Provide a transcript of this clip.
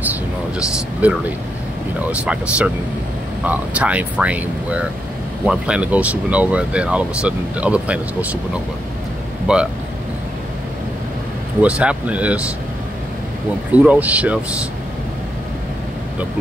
You know, just literally, you know, it's like a certain time frame where one planet goes supernova, then all of a sudden the other planets go supernova. But what's happening is when Pluto shifts, the